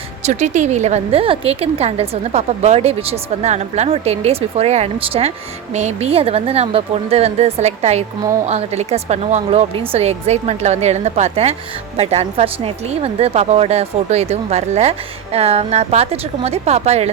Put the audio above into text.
சுட்டி டிவியில் வந்து cake and candles வந்து பாப்பா பர்த்டே விஷஸ் வந்து அனுப்பலான்னு ஒரு 10 டேஸ் பிஃபோரே அனுப்பிச்சிட்டேன். மேபி அது வந்து நம்ம பொண்ணு வந்து செலக்ட் ஆகிருக்குமோ, அங்கே டெலிகாஸ்ட் பண்ணுவாங்களோ அப்படின்னு சொல்லி எக்ஸைட்மெண்ட்டில் வந்து எழுந்து பார்த்தேன். பட் அன்ஃபார்ச்சுனேட்லி வந்து பாப்பாவோட ஃபோட்டோ எதுவும் வரல. நான் பார்த்துட்டு இருக்கும் போதே பாப்பா.